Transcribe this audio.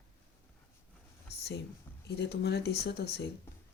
Same इथे तुम्हाला दिसत असेल.